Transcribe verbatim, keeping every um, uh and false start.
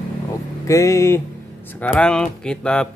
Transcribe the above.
Oke, sekarang kita